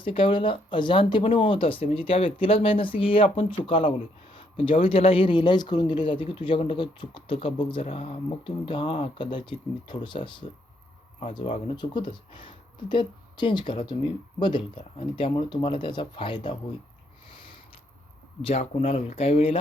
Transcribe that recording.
काही वेळेला अजाणतेपणे होत असते, म्हणजे त्या व्यक्तीलाच माहीत नसते की हे आपण चुका लागलो. पण ज्यावेळी त्याला हे रिअलाईज करून दिलं जाते की तुझ्याकडनं काय चुकतं का बघ जरा, मग तो म्हणतो हां कदाचित मी थोडंसं असं माझं वागणं चुकत असेल, तर त्यात चेंज करा, तुम्ही बदल करा आणि त्यामुळे तुम्हाला त्याचा फायदा होईल, ज्या कुणाला होईल. काही वेळेला.